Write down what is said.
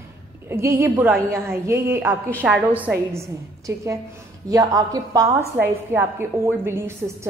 ये बुराइयां हैं, ये आपके शैडो साइड्स हैं, ठीक है, या आपके पास्ट लाइफ के आपके old belief system.